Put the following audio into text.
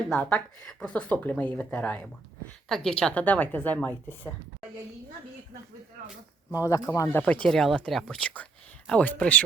А так просто соплями її витираємо. Так, дівчата, давайте займайтеся. Я її на вікнах витирала. Молода команда потеряла тряпочку. А ось прийшов.